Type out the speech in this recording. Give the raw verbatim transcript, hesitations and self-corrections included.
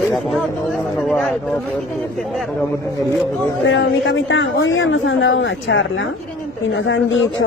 Pero mi capitán, hoy día nos han dado una charla y nos han dicho.